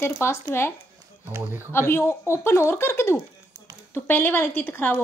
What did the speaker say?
तेरे पास तो है। वो देखो। अभी ओपन और करके दूं तो पहले वाले तीत खराब।